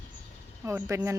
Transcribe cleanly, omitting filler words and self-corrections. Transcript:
โอนเป็นเงิน